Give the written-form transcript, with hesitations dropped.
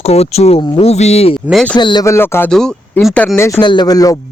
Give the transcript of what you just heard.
కోవచ్చు. Movie national లెవెల్లో కాదు, ఇంటర్నేషనల్ లెవెల్లో.